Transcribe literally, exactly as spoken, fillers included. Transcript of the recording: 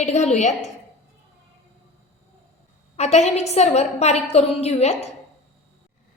घालूयात. आता हे मिक्सरवर बारीक करून घेऊयात.